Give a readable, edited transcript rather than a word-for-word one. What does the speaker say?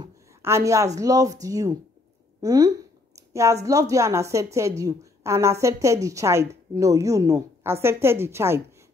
And he has loved you. He has loved you and accepted you and accepted the child. No, you know, accepted the child.